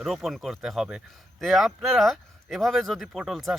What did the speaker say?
রোপণ করতে হবে। তো আপনারা এভাবে যদি পটল চাষ